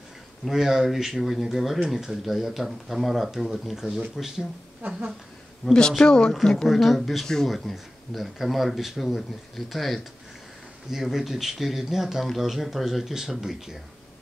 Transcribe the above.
Но я лишнего не говорю никогда. Я там комара-пилотника запустил. Ага. Но там какой-то Беспилотника, да? Беспилотник, да, комар-беспилотник летает. И в эти 4 дня там должны произойти события.